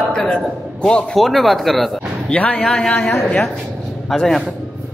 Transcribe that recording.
Phone में बात कर रहा था। यहाँ यहाँ यहाँ यहाँ यहाँ आजा यहाँ पे।